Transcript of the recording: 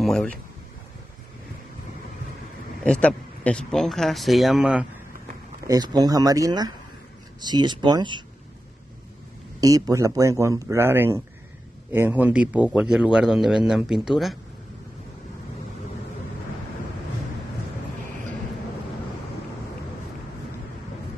Mueble. Esta esponja se llama esponja marina, Sea Sponge, y pues la pueden comprar en Home Depot o cualquier lugar donde vendan pintura.